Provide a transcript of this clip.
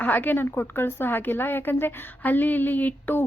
ಹಾಗೆ ನಾನು ಕೊಟ್ಟು ಕಳಿಸೋ ಹಾಗಿಲ್ಲ. ಯಾಕಂದರೆ ಅಲ್ಲಿ ಇಲ್ಲಿ ಇಟ್ಟು.